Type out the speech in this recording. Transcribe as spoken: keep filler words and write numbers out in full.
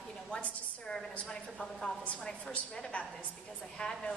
you know, wants to serve and is running for public office. When I first read about this, because I had no